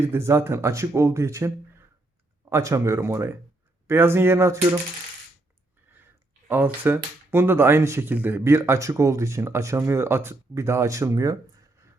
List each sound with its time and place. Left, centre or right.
0.0 s speech: right
6.5 s speech: right
8.1 s speech: right
8.4 s speech: right